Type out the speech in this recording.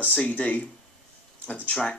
CD of the track.